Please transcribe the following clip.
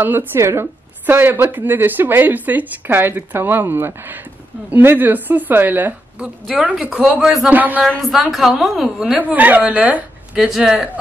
Anlatıyorum. Söyle bakın ne diyor. Şu elbiseyi çıkardık, tamam mı? Ne diyorsun söyle. Bu diyorum ki kovboy zamanlarımızdan kalma mı bu? Ne bu böyle? Gece.